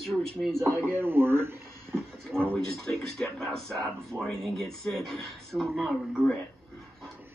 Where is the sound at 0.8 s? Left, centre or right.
Right.